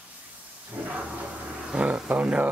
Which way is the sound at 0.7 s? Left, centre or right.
Right.